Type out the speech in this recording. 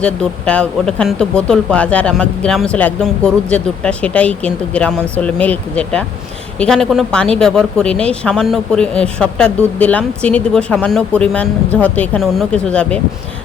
যে দুধটা, ওখানে তো বোতল পাওয়া যায়, আর আমার গ্রাম অঞ্চলে একদম গরুর যে দুধটা সেটাই কিন্তু গ্রাম অঞ্চলে মিল্ক যেটা। এখানে কোনো পানি ব্যবহার করি নেই, সামান্য সবটা দুধ দিলাম, চিনি দিব সামান্য পরিমাণ, যেহেতু এখানে অন্য কিছু যাবে।